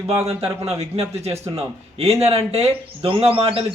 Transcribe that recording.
విభాగం తరపున విజ్ఞప్తి చేస్తున్నాం. ఏందనంటే దొంగ మాటలు.